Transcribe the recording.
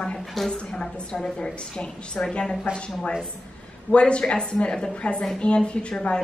Had posed to him at the start of their exchange. So again, the question was, what is your estimate of the present and future